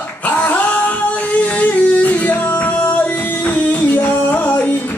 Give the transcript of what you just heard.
Ay, ay, ay.